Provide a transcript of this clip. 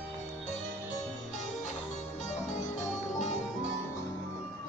(no speech)